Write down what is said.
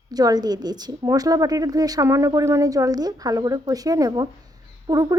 জল দিয়ে দিয়েছি। মশলা বাটিটা ধুয়ে সামান্য পরিমাণে জল দিয়ে ভালো করে কষিয়ে নেব। পুরোপুরি।